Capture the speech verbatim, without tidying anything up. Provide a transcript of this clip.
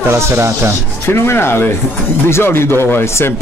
La serata? Fenomenale, di solito è sempre.